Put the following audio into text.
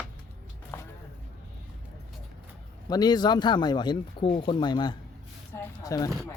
วันนี้ซ้อมท่าใหม่บ่เห็นครูคนใหม่มา ใช่ค่ะ ใช่ไหม ใหม่